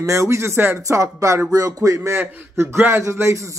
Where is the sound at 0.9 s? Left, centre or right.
Right.